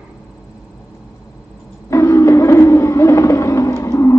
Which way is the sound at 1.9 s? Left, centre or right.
Left.